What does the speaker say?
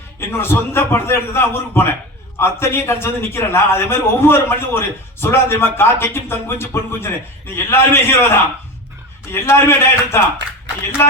என்னோட சொந்த படத்தை எடுத்து தான் ஊருக்கு போனேன். அத்தனையும் கழிச்சு வந்து நிக்கிறேன்னா, அதே மாதிரி ஒவ்வொரு மனிதன் ஒரு சொல்லுவாங்க தெரியுமா, காக்கைக்கும் தன் குஞ்சு பொன் குஞ்சுன்னு. நீ எல்லாருமே ஹீரோ தான், நீ எல்லாருமே டைரக்டர் தான், நீ எல்லா.